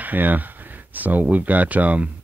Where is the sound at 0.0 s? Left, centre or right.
Right.